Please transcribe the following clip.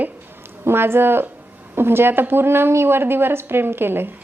माझं म्हणजे आता पूर्ण मी वर्दीवरच प्रेम केलंय.